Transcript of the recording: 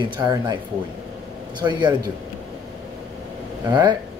Entire night for you. That's all you got to do. All right?